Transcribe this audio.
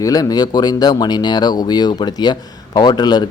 மிக குறைந்த மணி நேரம் உபயோகப்படுத்திய பவர் டில்லர்.